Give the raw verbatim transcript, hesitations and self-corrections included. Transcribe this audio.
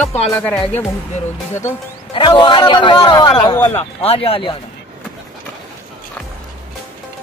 तो काला कर रह गया, बहुत देर होगी तो। अरे वो आ रहा, वो आ रहा, वो वाला आ लिया आ लिया।